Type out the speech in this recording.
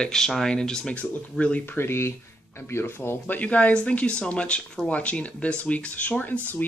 Shine and just makes it look really pretty and beautiful. But you guys, thank you so much for watching this week's short and sweet.